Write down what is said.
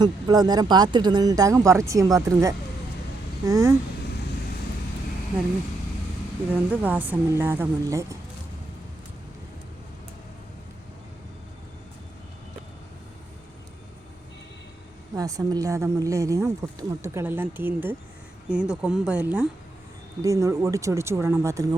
இவ்வளோ நேரம் பார்த்துட்டு நின்றுட்டாங்க, பறிச்சியும் பார்த்துருங்க. பாருங்க, இது வந்து வாசமில்லாத முல்லை. வாசமில்லாத முல்லையிலையும் மொட்டுக்களெல்லாம் தீந்து இந்த கொம்பை எல்லாம் இப்படி ஒடிச்சு ஒடிச்சு விடணும் பார்த்துருங்க.